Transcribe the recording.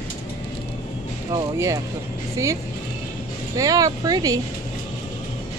Oh yeah, see it? They are pretty.